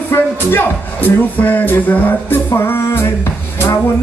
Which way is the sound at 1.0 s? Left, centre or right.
Left.